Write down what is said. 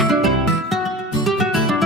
(no speech)